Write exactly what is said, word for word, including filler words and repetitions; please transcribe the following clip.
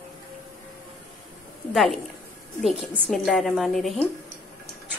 डालेंगे। देखिए बिस्मिल्लाहिर्रहमानिर्रहीम।